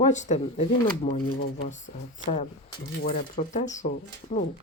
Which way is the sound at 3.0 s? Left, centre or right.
Left.